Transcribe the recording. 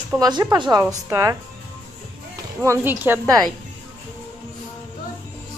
Положи, пожалуйста. Вон, Вике отдай.